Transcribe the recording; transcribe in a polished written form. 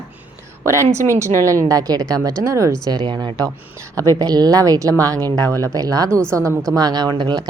ഒരു 5 മിനിറ്റിനുള്ളിൽ ഉണ്ടാക്കിയെടുക്കാൻ പറ്റുന്ന ഒരു ഒഴിച്ചുകറിയാണ് കേട്ടോ. അപ്പോൾ ഇപ്പോൾ എല്ലാ വീട്ടിലും മാങ്ങ ഉണ്ടാവുമല്ലോ. അപ്പോൾ എല്ലാ ദിവസവും നമുക്ക് മാങ്ങ കൊണ്ടുള്ള